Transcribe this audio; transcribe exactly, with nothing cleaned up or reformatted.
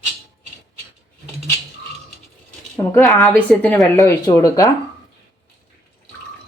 നമുക്ക് ആവശ്യത്തിന് വെള്ളം ഒഴിച്ചു കൊടുക്കാം.